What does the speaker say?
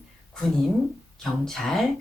군인, 경찰,